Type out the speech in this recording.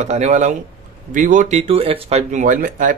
बताने वाला हूँ Vivo T2X 5G mobile में ऐप।